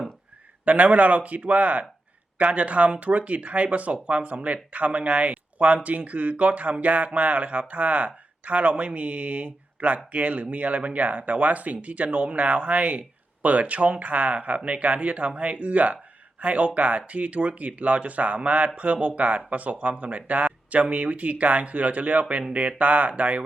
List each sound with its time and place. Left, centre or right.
0.6 s speech: right